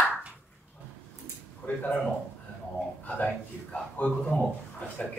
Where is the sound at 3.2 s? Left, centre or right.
Left.